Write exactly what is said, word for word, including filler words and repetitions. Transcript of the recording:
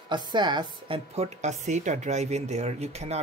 a S A S and put a SATA drive in there. You cannot.